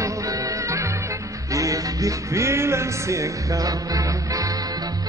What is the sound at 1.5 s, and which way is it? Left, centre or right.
Music, right.